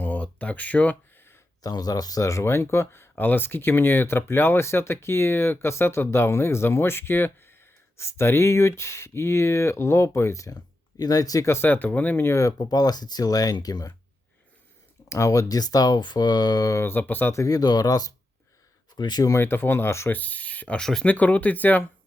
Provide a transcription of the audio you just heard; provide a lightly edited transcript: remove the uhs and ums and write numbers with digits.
От, так що там зараз все живенько. Але скільки мені траплялися такі касети, да, у них замочки старіють і лопаються. І навіть ці касети, вони мені попалися ціленькими. А от дістав записати відео, раз включив магнітофон, а щось не крутиться.